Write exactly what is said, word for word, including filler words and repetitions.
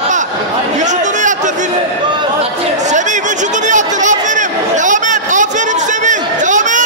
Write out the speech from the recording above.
Vücudunu yatır. Semih vücudunu yatır. Aferin. Devam et. Aferin Semih. Devam et.